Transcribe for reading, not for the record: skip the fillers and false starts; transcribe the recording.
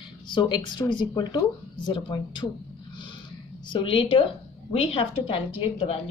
So x2 is equal to 0.2. So later we have to calculate the value.